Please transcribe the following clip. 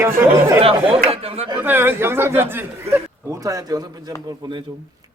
자, 오타니한테 영상 편지. 영상 편지. 오타니한테 영상 편지 한번 보내줘.